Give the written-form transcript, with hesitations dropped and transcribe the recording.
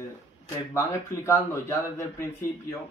Te van explicando ya desde el principio.